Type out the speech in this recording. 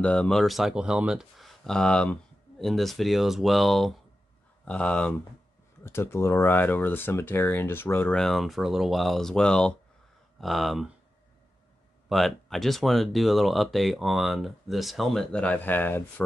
The motorcycle helmet in this video as well. I took the little ride over the cemetery and just rode around for a little while as well. But I just wanted to do a little update on this helmet that I've had for